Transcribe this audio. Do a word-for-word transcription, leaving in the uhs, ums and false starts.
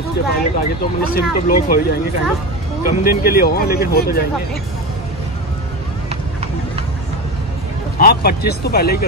उसके पायलट आगे तो मतलब सिम तो ब्लॉक हो ही जाएंगे, काइंड ऑफ कम दिन के लिए हो लेकिन हो तो जाएंगे। हाँ पच्चीस तो पहले ही कर।